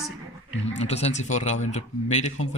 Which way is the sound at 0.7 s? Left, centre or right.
Centre.